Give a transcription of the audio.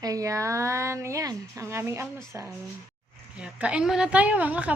Ayan, yan, ang aming almusal. Kaya kain muna tayo, mga.